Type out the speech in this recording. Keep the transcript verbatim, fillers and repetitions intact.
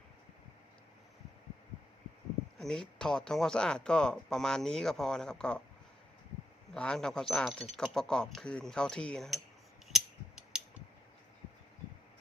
อันนี้ถอดทำความสะอาดก็ประมาณนี้ก็พอนะครับ ก็ ล้างทำความสะอาดเสร็จก็ประกอบคืนเข้าที่นะครับ